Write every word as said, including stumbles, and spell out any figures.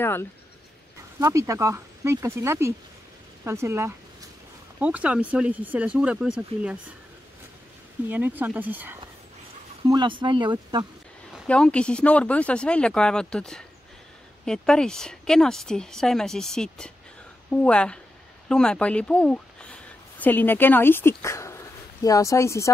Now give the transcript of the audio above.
Peal. Labidaga lõikasin läbi tal selle oksa, mis oli siis selle suure põõsa küljes. Nii, ja nüüd saan ta siis mullast välja võtta. Ja ongi siis noor põõsas välja kaevatud. Et päris kenasti saime siis siit uue lumepallipuu, selline kena istik ja sai siis.